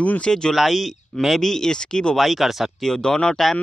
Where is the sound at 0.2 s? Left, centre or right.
Left.